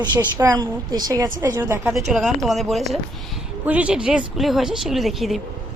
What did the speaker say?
শেষ করার মুহূর্তে এসে গেছে, তাই জন্য দেখাতে চলে গেলাম। তোমাদের বলেছিলাম পুজোর যে ড্রেসগুলি হয়েছে সেগুলো দেখিয়ে দিই।